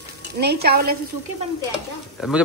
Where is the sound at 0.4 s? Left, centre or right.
Right.